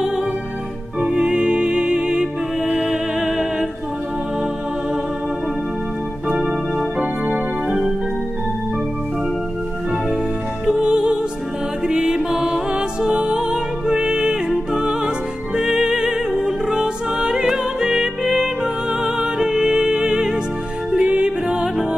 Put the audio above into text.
Y perdón. Tus lágrimas son cuentas de un rosario de pinares, líbranos.